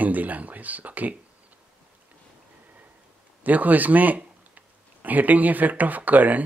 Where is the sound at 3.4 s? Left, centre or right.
Right.